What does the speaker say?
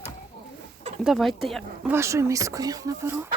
Давайте я вашою мискою наберу.